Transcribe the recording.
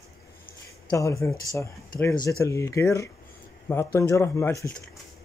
تاهو 2009، تغيير زيت الجير مع الطنجرة مع الفلتر.